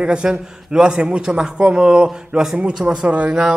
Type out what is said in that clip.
Aplicación lo hace mucho más cómodo, lo hace mucho más ordenado.